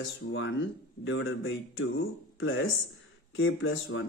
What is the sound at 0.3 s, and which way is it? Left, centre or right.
Speech, left.